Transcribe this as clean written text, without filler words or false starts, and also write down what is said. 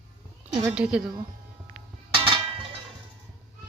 এবার ঢেকে দেবো।